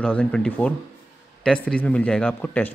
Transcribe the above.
2024 test series में मिल जाएगा आपको टेस्ट।